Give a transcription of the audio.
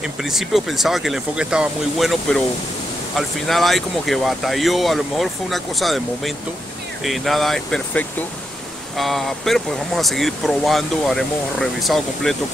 En principio pensaba que el enfoque estaba muy bueno, pero al final ahí como que batalló. A lo mejor fue una cosa de momento, nada es perfecto. Pero pues vamos a seguir probando, haremos revisado completo.